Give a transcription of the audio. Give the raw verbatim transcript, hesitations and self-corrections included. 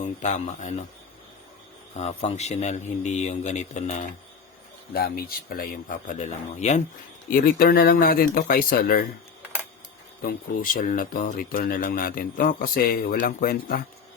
Tama, ano, uh, functional, hindi yung ganito na damage pala yung papadala mo. Yan, i-return na lang natin to kay seller. Itong Crucial na to, return na lang natin to kasi walang kwenta.